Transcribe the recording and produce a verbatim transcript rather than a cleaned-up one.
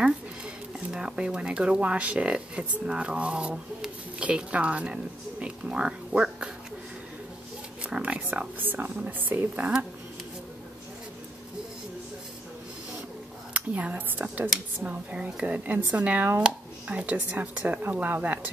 And that way when I go to wash it, it's not all caked on and make more work for myself. So I'm gonna save that. Yeah, that stuff doesn't smell very good. And so now I just have to allow that to